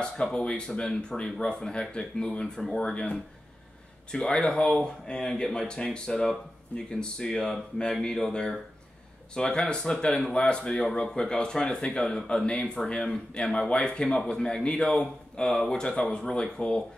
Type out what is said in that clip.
Last couple of weeks have been pretty rough and hectic moving from Oregon to Idaho and get my tank set up. You can see Magnito there. So I kind of slipped that in the last video real quick. I was trying to think of a name for him, and my wife came up with Magnito, which I thought was really cool.